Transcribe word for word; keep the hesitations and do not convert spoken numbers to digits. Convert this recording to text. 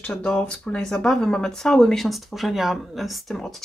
Do wspólnej zabawy. Mamy cały miesiąc tworzenia z tym odcinkiem.